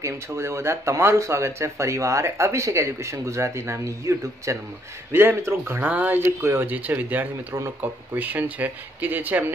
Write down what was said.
કેમ છો બધા? તમારું સ્વાગત છે ફરીવાર અભિષેક એજ્યુકેશન ગુજરાતી નામની યુટ્યુબ ચેનલમાં. વિદ્યાર્થી મિત્રો, ઘણા જ જે છે વિદ્યાર્થી મિત્રોનો ક્વેશ્ચન છે કે જે છે એમને.